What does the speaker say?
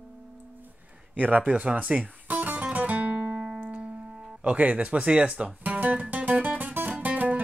Y rápido suena así. Ok, después sigue esto.